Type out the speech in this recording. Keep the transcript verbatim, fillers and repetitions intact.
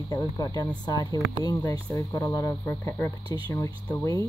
That we've got down the side here with the English, so we've got a lot of rep- repetition with the we.